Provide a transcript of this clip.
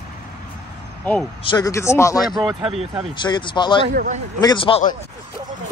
Oh. Should I go get the spotlight? Oh, damn, bro, it's heavy, it's heavy. Should I get the spotlight? Right here, right here. Let me get the spotlight.